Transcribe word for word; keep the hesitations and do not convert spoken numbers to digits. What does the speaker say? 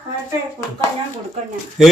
കൊടുക്കാം, ഞാൻ കൊടുക്കാം ഞാൻ.